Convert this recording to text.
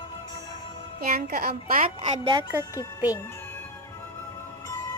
Yang keempat ada kekiping.